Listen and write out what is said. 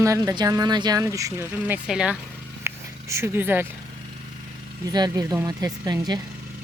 Bunların da canlanacağını düşünüyorum. Mesela şu güzel güzel bir domates bence.